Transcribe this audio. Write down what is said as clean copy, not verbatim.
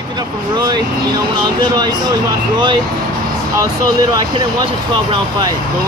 Picked it up from Roy. You know, when I was little, I used to always watch Roy. I was so little, I couldn't watch a 12-round fight. But